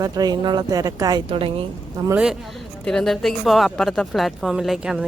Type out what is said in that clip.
ട്രെയിനിനുള്ള തിരക്കായി തുടങ്ങി. നമ്മൾ തിരുവനന്തപുരത്തേക്ക് പോകാൻ അപ്പുറത്തെ പ്ലാറ്റ്ഫോമിലേക്കാണ്.